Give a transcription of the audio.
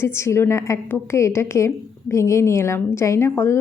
ছিল না, এক পক্ষে এটাকে ভেঙে নিয়ে এলাম। জানি না কত।